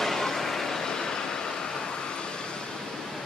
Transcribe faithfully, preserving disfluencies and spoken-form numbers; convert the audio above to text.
(no speech)